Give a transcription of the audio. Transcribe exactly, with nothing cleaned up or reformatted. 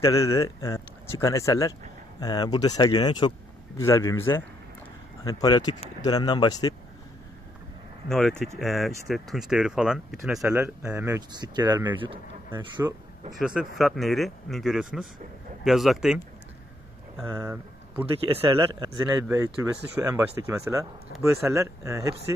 De çıkan eserler burada sergileniyor. Çok güzel bir müze. Hani Paleolitik dönemden başlayıp Neolitik, işte Tunç devri falan bütün eserler mevcut, sikkeler mevcut. Şu şurası Fırat Nehri'ni görüyorsunuz. Biraz uzaktayım. Buradaki eserler Zeynel Bey Türbesi şu en baştaki mesela. Bu eserler hepsi.